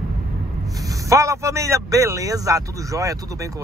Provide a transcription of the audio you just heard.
Fala, família, beleza? Tudo jóia? Tudo bem com